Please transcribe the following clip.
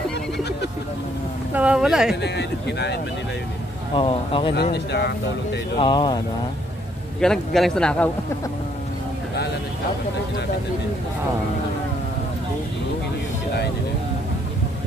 Nawawala eh. Kinain man nila yun eh. Oo, okay na yun. At least nakakatulong tayo doon. Oo, ano ah. Galing sa nakaw. Bahala na siya basta sinabi na din. Oo. Yung kinain nila yun.